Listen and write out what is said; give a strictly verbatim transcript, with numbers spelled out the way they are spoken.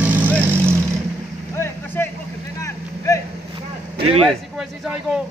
Hei, kesik kok gentenan. Hei. Ini. Wes iku wis iso iku.